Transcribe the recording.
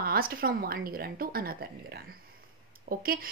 Passed from one neuron to another neuron. Okay.